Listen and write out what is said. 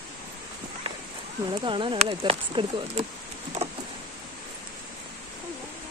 നിങ്ങളെ കാണാനാണ് എത്ര റിസ്ക് എടുത്ത് വന്നത്.